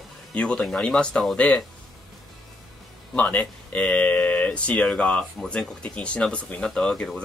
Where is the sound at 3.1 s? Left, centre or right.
Centre.